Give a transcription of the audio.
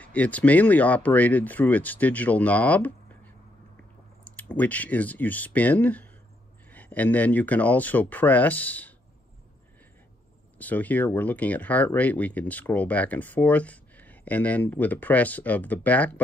It's mainly operated through its digital knob, which is you spin, and then you can also press. So here we're looking at heart rate. We can scroll back and forth, and then with a press of the back